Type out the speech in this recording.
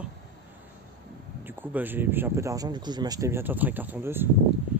Du coup, bah, j'ai un peu d'argent, du coup, je vais m'acheter bientôt un tracteur tondeuse.